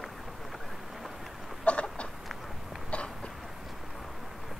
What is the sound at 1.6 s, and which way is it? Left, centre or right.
Chicken, left.